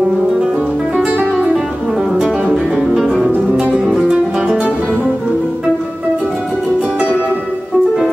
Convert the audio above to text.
(no speech)